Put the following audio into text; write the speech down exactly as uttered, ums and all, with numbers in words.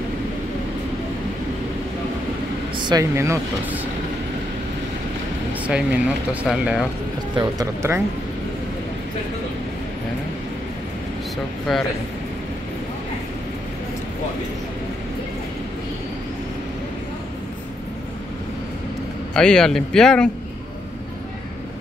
Seis minutos. En seis minutos sale este otro tren. Miren, Super. Ahí ya limpiaron.